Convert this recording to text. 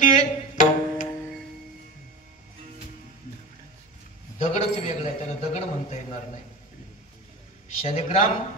दगडच वेगळा आहे, त्याला दगड म्हणता येणार नाही. शालिग्राम.